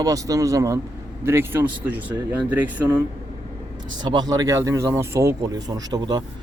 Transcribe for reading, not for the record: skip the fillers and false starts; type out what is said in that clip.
Bastığımız zaman direksiyon ısıtıcısı, yani direksiyonun sabahları geldiğimiz zaman soğuk oluyor. Sonuçta bu da.